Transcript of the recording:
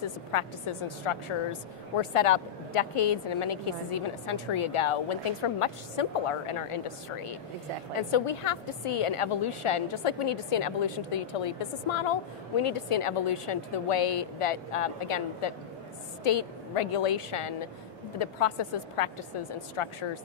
Practices and structures were set up decades and in many cases even a century ago when things were much simpler in our industry. Exactly. And so we have to see an evolution, just like we need to see an evolution to the utility business model, we need to see an evolution to the way that, again, that state regulation, the processes, practices, and structures.